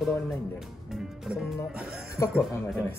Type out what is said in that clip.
こだわりないんで、そんな深くは考えてないです。